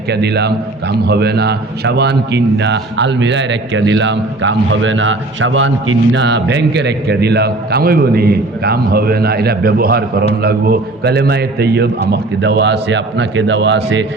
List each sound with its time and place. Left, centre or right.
0.1 s a man's voice: right